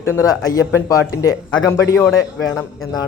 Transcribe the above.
നിറ അയ്യപ്പൻ പാട്ടിന്റെ അകമ്പടിയോടെ വേണം എന്നാണ്.